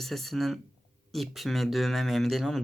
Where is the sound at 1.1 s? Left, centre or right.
Centre.